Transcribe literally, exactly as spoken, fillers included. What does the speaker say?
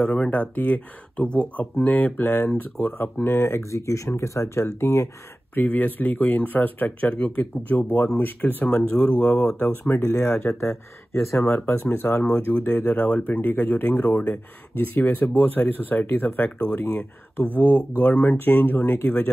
Government आती है तो वो अपने प्लान्स और अपने एग्जीक्यूशन के साथ चलती हैं। प्रीवियसली कोई इंफ्रास्ट्रक्चर जो कि जो बहुत मुश्किल से मंजूर हुआ हुआ होता है, उसमें डिले आ जाता है। जैसे हमारे पास मिसाल मौजूद है इधर रावलपिंडी का जो रिंग रोड है, जिसकी वजह से बहुत सारी सोसाइटीज़ अफेक्ट हो रही हैं, तो वो गवर्नमेंट चेंज होने की वजह।